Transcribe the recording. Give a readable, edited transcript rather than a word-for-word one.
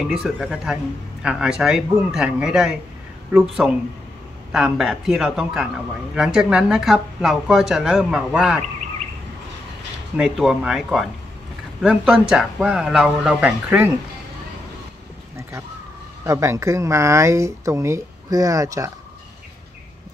ที่สุดแล้วก็แทง ใช้บุ้งแทงให้ได้ รูปทรง ตามแบบที่เราต้องการเอาไว้ หลังจากนั้นนะครับเราก็จะเริ่มมาวาด ในตัวไม้ก่อนนะครับเริ่มต้นจากว่าเราแบ่งครึ่ง นะครับ เราแบ่งครึ่งไม้ตรงนี้เพื่อจะ